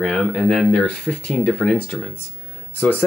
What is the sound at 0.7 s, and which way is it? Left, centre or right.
Speech, left.